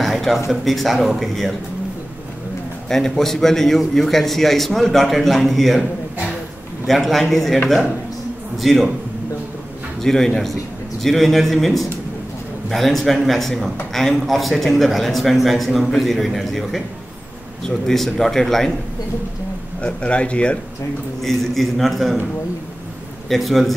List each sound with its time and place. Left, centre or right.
0.0 s a sound: centre
0.5 s a man's voice: centre
2.9 s a man's voice: centre
6.9 s a man's voice: centre
10.0 s a man's voice: centre
19.8 s speech: left
21.2 s a man's voice: centre
23.2 s a man's voice: centre